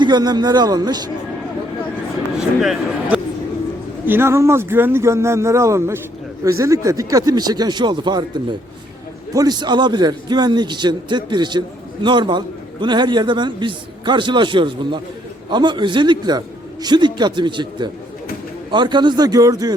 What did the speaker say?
Önlemleri alınmış. Şimdi İnanılmaz güvenlik önlemleri alınmış. Özellikle dikkatimi çeken şu oldu Fahrettin Bey. Polis alabilir güvenlik için, tedbir için normal. Bunu her yerde biz karşılaşıyoruz bununla. Ama özellikle şu dikkatimi çekti. Arkanızda gördüğün